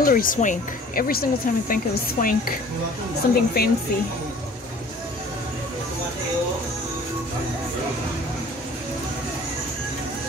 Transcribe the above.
Hilary Swank. Every single time I think of Swank, something fancy.